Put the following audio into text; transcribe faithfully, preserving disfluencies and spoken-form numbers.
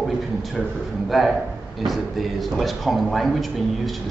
We can interpret from that is that there's less common language being used to